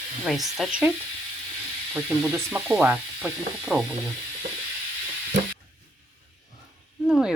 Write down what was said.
Вистачить. Потім буду смакувати, потім попробую. Ну і